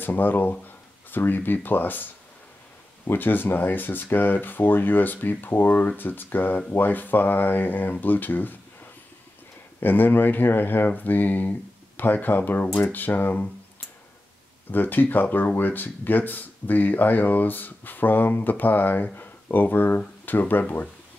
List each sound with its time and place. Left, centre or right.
0.0 s speech: left
3.1 s speech: left
9.8 s speech: left
14.7 s speech: left